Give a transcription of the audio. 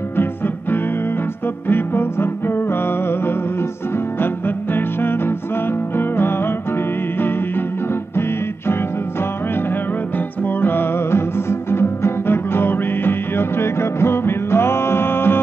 He subdues the peoples under us, and the nations under our feet. He chooses our inheritance for us, the glory of Jacob whom he loves.